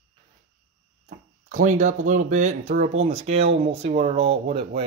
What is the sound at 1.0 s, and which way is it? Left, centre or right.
Speech, right.